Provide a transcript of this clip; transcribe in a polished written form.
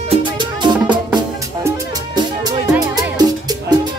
Vaya, vaya.